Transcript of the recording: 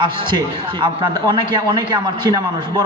আসছে। আপনাদের অনেকে অনেকে আমার চীনা মানুষ, বড়।